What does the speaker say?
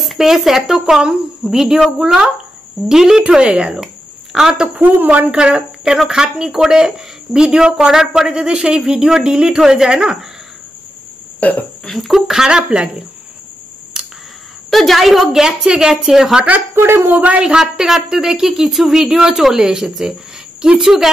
Space এত কম, ভিডিওগুলো delete হয়ে গেল। আমার তো খুব মন খারাপ, কেন খাটনি করে ভিডিও করার পরে যদি সেই ভিডিও ডিলিট হয়ে যায় না, খুব খারাপ লাগে। তো যাই হোক, গেছে গেছে, হঠাৎ করে মোবাইল ঘাঁটতে ঘাঁটতে দেখি কিছু ভিডিও চলে এসেছে, কিছু।